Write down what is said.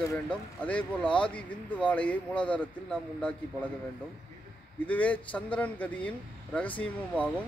வேண்டும். அதே போல் ஆதி விந்து வாழையை மூலாதாரத்தில் நாம் உண்டாக்கி பழக வேண்டும். இதுவே சந்திரன் கதியின் ரகசியமும் ஆகும்.